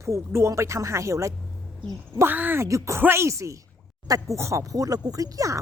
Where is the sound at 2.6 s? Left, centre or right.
Right.